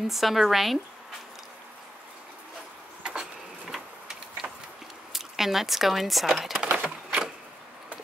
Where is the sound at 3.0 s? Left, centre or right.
Centre.